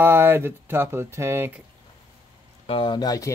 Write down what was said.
At the top of the tank. Now you can't.